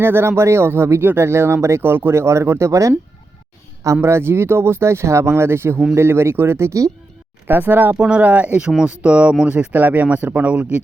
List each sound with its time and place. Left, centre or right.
0.0 s speech: right
4.0 s speech: right
7.4 s speech: right
7.9 s speech: centre